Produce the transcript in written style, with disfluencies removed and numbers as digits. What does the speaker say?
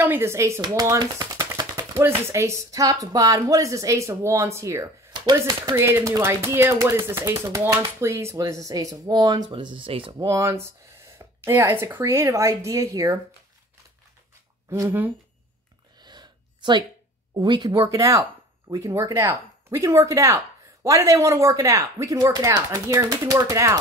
Show me this Ace of Wands. What is this Ace, top to bottom? What is this Ace of Wands here? What is this creative new idea? What is this Ace of Wands, please? What is this Ace of Wands? What is this Ace of Wands? Yeah, it's a creative idea here. It's like, we could work it out. We can work it out. We can work it out. Why do they want to work it out? We can work it out. I'm hearing we can work it out.